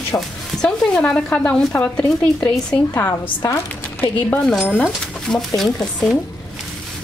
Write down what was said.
Ó. Se eu não tô enganada, cada um tava 33 centavos, tá? Peguei banana, uma penca assim.